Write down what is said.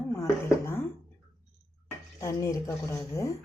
மாற்றிக்கலாம். தண்ணி இருக்கக்கூடாது.